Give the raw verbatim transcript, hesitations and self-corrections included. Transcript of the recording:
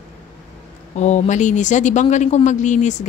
Oh, malinis na. Di ba ang galing kong maglinis,